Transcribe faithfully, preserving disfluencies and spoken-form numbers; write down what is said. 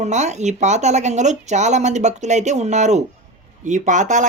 ఉన్న ఈ పాతాళ గంగలో చాలా మంది భక్తులు అయితే ఉన్నారు. ఈ పాతాళ.